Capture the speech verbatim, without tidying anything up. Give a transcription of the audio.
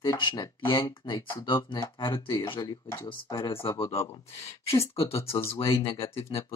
Fantastyczne, piękne i cudowne karty, jeżeli chodzi o sferę zawodową. Wszystko to, co złe i negatywne.